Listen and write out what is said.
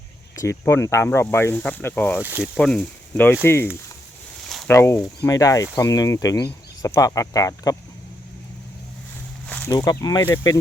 ฉีดพ่นตามรอบใบนะครับ แล้วก็ฉีดพ่นโดยที่ เราไม่ได้คำนึงถึงสภาพอากาศครับ ดูครับไม่ได้เป็น